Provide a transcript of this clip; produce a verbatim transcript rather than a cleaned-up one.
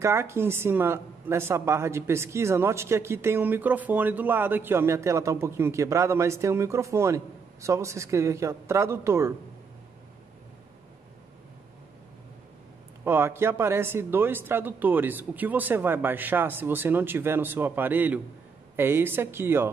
Clicar aqui em cima nessa barra de pesquisa, note que aqui tem um microfone do lado aqui, ó. Minha tela tá um pouquinho quebrada, mas tem um microfone. Só você escrever aqui, ó, tradutor. Ó, aqui aparece dois tradutores. O que você vai baixar, se você não tiver no seu aparelho, é esse aqui, ó.